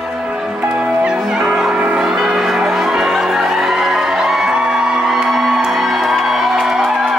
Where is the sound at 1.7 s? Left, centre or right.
Right.